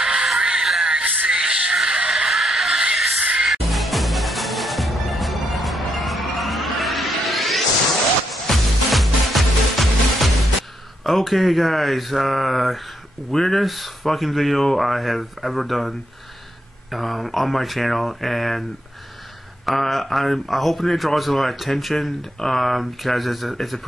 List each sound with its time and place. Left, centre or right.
0.0 s music: centre
2.3 s music: centre
11.1 s speech: centre
13.3 s speech: centre
13.6 s speech: centre
16.9 s speech: centre
19.6 s speech: centre